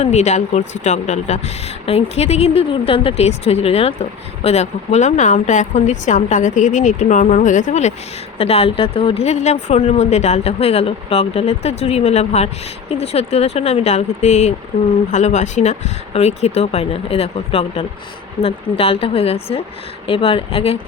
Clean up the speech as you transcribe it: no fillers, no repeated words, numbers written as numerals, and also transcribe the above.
দিয়ে ডাল করছি টক ডালটা। খেতে কিন্তু দুর্দান্ত টেস্ট হয়েছিল জানো তো। ওই দেখো বললাম না আমটা এখন দিচ্ছি, আমটা আগে থেকে দিন একটু নরম নরম হয়ে গেছে বলে। তা ডালটা তো ঢেলে দিলাম ফোড়নের মধ্যে, ডালটা হয়ে গেল। টক ডালের তো জুড়ি মেলা ভার, কিন্তু সত্যি কথা শোনো আমি ডাল খেতে ভালোবাসি না, আমি খেতেও পাই না। এই দেখো টক ডাল, না ডালটা হয়ে গেছে। এবার এক এক।